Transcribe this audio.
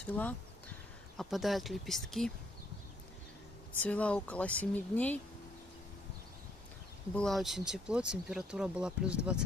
Цвела, опадают лепестки. Цвела около 7 дней. Было очень тепло, температура была плюс 20.